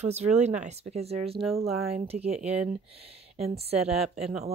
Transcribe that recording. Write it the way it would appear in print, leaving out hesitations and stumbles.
It was really nice because there's no line to get in and set up, and a